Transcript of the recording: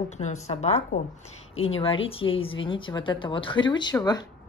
Крупную собаку и не варить ей, извините, вот это вот хрючево.